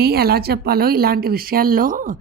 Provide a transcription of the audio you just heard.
ఎలా చెప్పాలో ఇలాంటి విషయాల్లో.